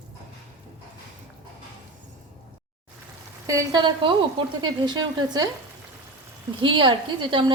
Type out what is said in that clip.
তেলটা দেখো উপর থেকে ভেসে উঠেছে, ঘি আর কি, যেটা আমরা।